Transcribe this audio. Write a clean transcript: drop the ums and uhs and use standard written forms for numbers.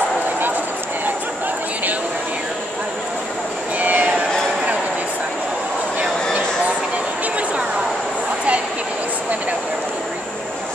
Really needs to tax with all these people here. Yeah, we can only do something. You know, people walking in. He was all right. I'll tell you, the people that were swimming over there were.